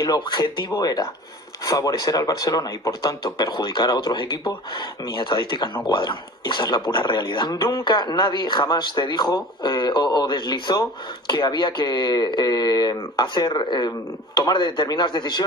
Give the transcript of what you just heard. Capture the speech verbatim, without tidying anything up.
El objetivo era favorecer al Barcelona y por tanto perjudicar a otros equipos, mis estadísticas no cuadran. Y esa es la pura realidad. Nunca nadie jamás te dijo eh, o, o deslizó que había que eh, hacer, eh, tomar determinadas decisiones.